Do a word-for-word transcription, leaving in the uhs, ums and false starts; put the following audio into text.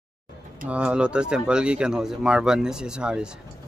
ꯂꯣꯇꯁ ꯇꯦꯝꯄꯜꯒꯤ ꯀꯩꯅꯣꯁꯦ ꯃꯥꯔꯕꯜꯅꯦ ꯁꯤ ꯁꯥꯔꯤꯁꯦ.